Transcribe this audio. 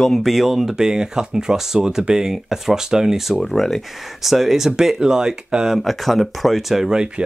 Gone beyond being a cut and thrust sword to being a thrust only sword, really. So it's a bit like a kind of proto rapier.